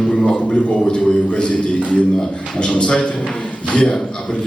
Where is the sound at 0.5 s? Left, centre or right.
Left.